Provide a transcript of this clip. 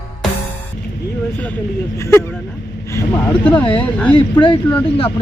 ఈ వయసులో పెళ్లి చేసుకుంటాడు ఎవడన్నా? అమ్మ అడుగుతున్నావే, ఈ ఇప్పుడే ఇట్లా అంటే ఇంకా అప్పుడు.